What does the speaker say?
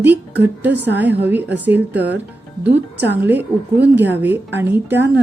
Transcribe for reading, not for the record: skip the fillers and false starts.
अधिक घट्ट साय हवी असेल तर दूध चांगले उकळून घ्यावे आणि त्यानंतर.